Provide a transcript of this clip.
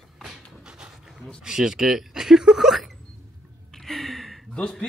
Si es que... Dos.